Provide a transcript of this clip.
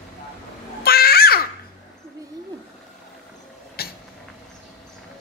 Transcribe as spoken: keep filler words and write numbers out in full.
Cá.